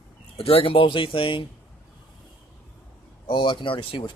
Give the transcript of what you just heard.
A Dragon Ball Z thing. Oh, I can already see which